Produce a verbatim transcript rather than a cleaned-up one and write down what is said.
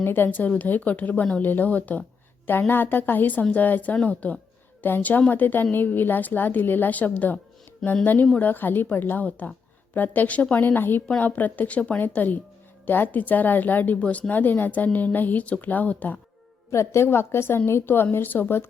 त्यांचं हृदय कठोर बनवलेलं होतं. त्यांना आता काही समजावायचं नव्हतं. त्यांच्या मते त्यांनी विलासला दिलेला शब्द नंदिनीमुळं खाली पडला होता. प्रत्यक्षपणे नाही पण अप्रत्यक्षपणे तरी. त्यात तिचा राजला डिव्होर्स न देण्याचा निर्णयही चुकला होता. प्रत्येक वाक्यासनी तो अमीरसोबत.